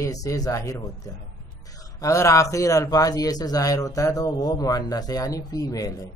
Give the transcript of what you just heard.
से ज़ाहिर होता है। अगर आखिर अल्फाज ये से ज़ाहिर होता है तो वो मुअन्नस है, यानी फीमेल है।